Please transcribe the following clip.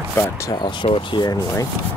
but I'll show it to you anyway.